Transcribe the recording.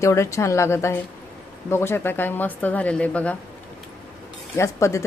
तेवढंच छान लागत आहे. बघू शकता काय मस्त झालेलं आहे बघा. याच पद्धतीने.